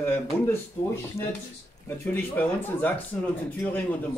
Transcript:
Bundesdurchschnitt natürlich bei uns in Sachsen und in Thüringen und in